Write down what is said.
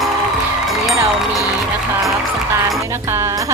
วันนี้เรามีนะคะสตางค์ด้วยนะคะ